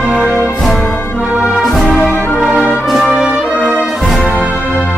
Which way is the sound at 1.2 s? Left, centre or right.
Right.